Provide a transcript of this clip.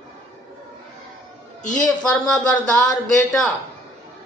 ये फर्माबरदार बेटा।